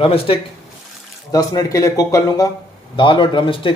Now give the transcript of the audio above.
Drum stick 10 minute के लिए cook कर लूँगा। दाल और ड्रम स्टिक।